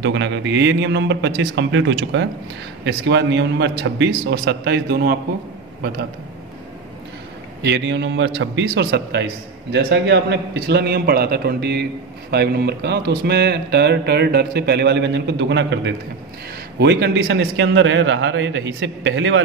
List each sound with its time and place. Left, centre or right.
0.0 s a man's voice: right
7.6 s a man's voice: right